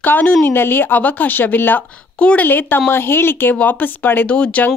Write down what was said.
ಕಾನೂನಿನಲ್ಲಿ ಅವಕಾಶವಿಲ್ಲ. ಕೂಡಲೇ ತಮ್ಮ ಹೇಳಿಕೆ ವಾಪಸ್ ಪಡೆದು.